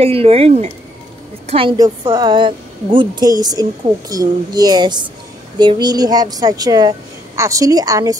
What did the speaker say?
They learn kind of good taste in cooking. Yes, they really have such a, actually, honest.